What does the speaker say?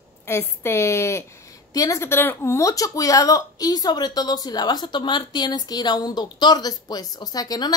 Tienes que tener mucho cuidado y sobre todo si la vas a tomar tienes que ir a un doctor después. O sea que no.